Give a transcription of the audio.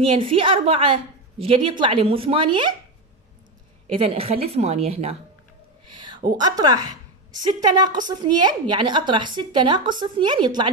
2 في 4 إيش قد يطلع لي؟ مو 8؟ إذا اخلي 8 هنا، واطرح 6 ناقص 2، يعني اطرح 6 ناقص 2 يطلع.